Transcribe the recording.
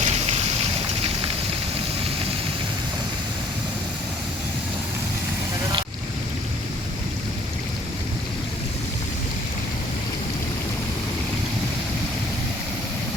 (no speech)